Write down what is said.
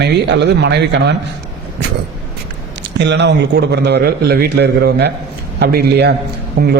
மனைவி அல்லது மனைவி கணவன், இல்லைன்னா உங்களுக்கு கூட பிறந்தவர்கள், இல்லை வீட்டில் இருக்கிறவங்க, அப்படி இல்லையா உங்களோட.